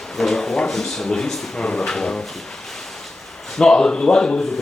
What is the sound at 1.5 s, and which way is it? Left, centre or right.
Speech, centre.